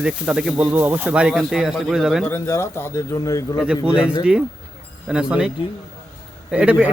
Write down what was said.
দেখছেন তাদেরকে বলবো অবশ্যই ভাই এখান থেকে আসলে করে যাবেন। করেন যারা, তাদের জন্য এগুলো। এই যে ফুল এইচডি প্যানাসনিক, এটা।